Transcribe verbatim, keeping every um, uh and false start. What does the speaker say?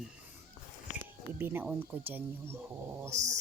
Ibinaon ko dyan yung hose.